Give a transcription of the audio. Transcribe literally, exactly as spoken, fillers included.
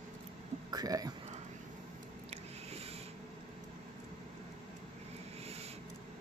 Okay.